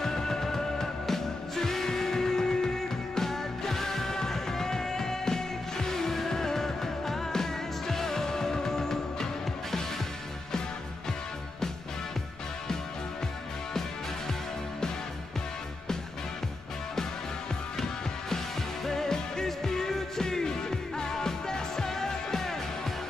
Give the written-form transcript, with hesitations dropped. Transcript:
Deep, a dying true love I stole. There is beauty out there somewhere.